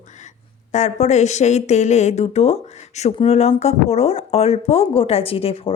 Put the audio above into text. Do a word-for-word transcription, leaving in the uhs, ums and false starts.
তারপরে সেই তেলে দুটো শুকনো লঙ্কা ফোড়ন, অল্প গোটা জিরে ফোড়ন।